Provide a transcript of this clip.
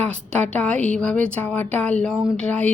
রাস্তাটা এইভাবে যাওয়াটা লং ড্রাইভ।